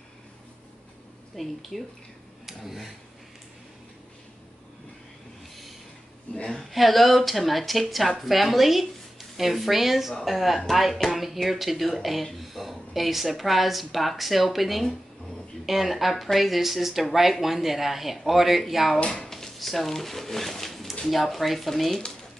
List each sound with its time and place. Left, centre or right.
1.3 s speech: centre
2.4 s a sound: centre
6.3 s a woman's voice: centre
6.7 s speech: centre
19.0 s speech: centre